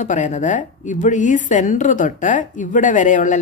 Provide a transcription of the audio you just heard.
പറയുന്നത് ഇവിടെ ഈ സെൻറ്റർ തൊട്ട് ഇവിടെ വരെയുള്ള.